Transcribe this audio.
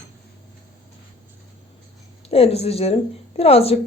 Değerli izleyicilerim, birazcık.